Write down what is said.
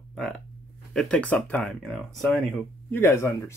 It takes up time, you know. So anywho, you guys understand.